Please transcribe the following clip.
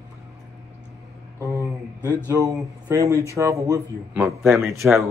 Did your family travel with you? My family traveled.